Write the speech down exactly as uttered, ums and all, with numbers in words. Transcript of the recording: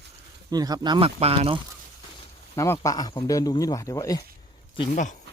นี่นะครับ น้ำหมักปลาเนาะ น้ำหมักปลาอ่ะผมเดินดูงี้ดีกว่าเดี๋ยวว่าเอ๊ะจริงเปล่า